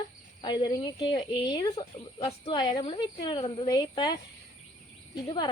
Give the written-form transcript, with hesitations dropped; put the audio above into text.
വഴുതനങ്ങയൊക്കെ ഏത് വസ്തു ആയാലും നമ്മൾ വിത്തുകൾ ഇടുന്നത്. ദേ ഇപ്പം ഇത്.